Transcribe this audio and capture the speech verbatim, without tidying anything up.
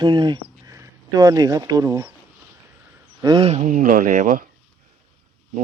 ตัวใหญ่ ตัวนี้ครับตัวหนู เออมึงหล่อแหล่ปะ